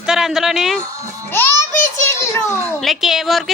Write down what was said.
అందులోని? లైక్ ఏ వర్క్?